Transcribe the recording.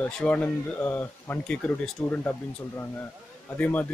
Sivanand மன்கேக்கருடைய student அப்படின்னு சொல்கிறாங்க. அதே மாதிரி.